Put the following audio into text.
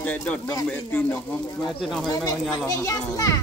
Cek doh, ambik tino. Ambik tino, ambik nyalo.